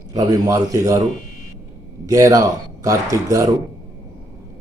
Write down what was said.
రవి మారుతి గారు, గేరా కార్తిక్ గారు.